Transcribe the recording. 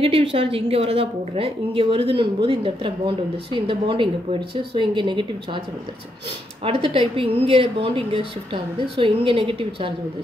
Negative charge இங்கே வரதா போடுறேன். இங்கே வருதுன்னும் போது இந்த இடத்துல பாண்ட் வந்துருச்சு, இந்த பாண்ட் இங்கே போயிடுச்சு. ஸோ இங்கே நெகட்டிவ் சார்ஜ் வந்துருச்சு. அடுத்த டைப்பு இங்கே பாண்ட் இங்கே ஷிஃப்ட் ஆகுது. ஸோ இங்கே நெகட்டிவ் சார்ஜ் வந்துருச்சு.